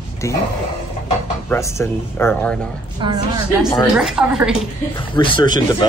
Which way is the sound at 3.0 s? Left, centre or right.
Centre.